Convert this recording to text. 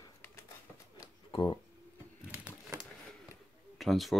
Got Transformers.